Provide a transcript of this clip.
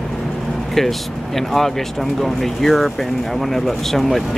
Because in August I'm going to Europe and I want to look somewhat